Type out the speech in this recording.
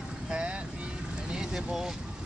แพ้มีอันนี้เทโพ